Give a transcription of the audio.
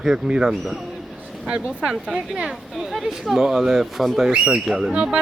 Jak Miranda. Albo Fanta. No ale Fanta jest wszędzie, ale No.